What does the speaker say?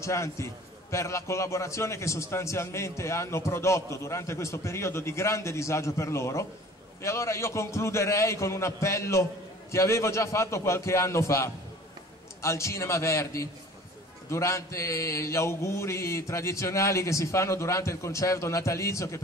Per la collaborazione che sostanzialmente hanno prodotto durante questo periodo di grande disagio per loro. E allora io concluderei con un appello che avevo già fatto qualche anno fa al Cinema Verdi, durante gli auguri tradizionali che si fanno durante il concerto natalizio che